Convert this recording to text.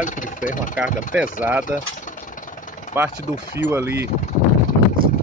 De ferro, uma carga pesada. Parte do fio ali.